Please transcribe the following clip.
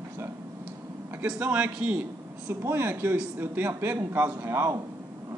Certo? A questão é que, suponha que eu tenha pego um caso real, né?